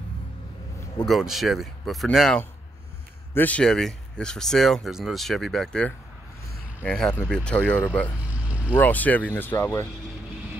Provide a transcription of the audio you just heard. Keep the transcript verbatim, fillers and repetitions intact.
We'll go in the Chevy. But for now, this Chevy is for sale. There's another Chevy back there. And it happened to be a Toyota, but we're all Chevy in this driveway.